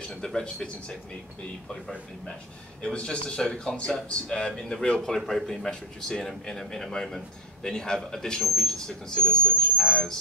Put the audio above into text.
Of the retrofitting technique, the polypropylene mesh. It was just to show the concept. In the real polypropylene mesh, which you see in a moment, then you have additional features to consider, such as